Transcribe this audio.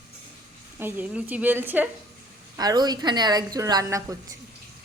এই যে লুচি বেলছে, আর ওইখানে আর একজন রান্না করছে।